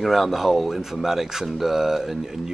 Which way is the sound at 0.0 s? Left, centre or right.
Centre.